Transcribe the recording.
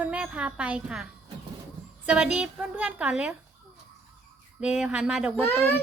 คุณแม่พาไปค่ะ สวัสดีเพื่อนๆก่อนเร็ว เร็วหันมาดอกบัวตูม